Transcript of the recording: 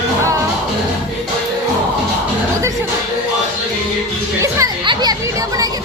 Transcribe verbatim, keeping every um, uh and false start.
उधर से इसमें अभी अभी वीडियो बनाएंगे।